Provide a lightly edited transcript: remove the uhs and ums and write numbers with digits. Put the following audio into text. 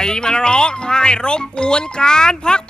มาร้องไห้รบกวนการพัก